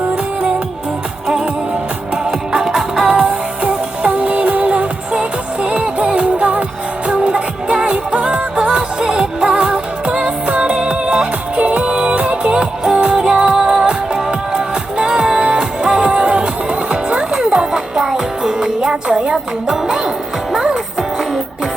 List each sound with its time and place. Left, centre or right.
2.5 s music: centre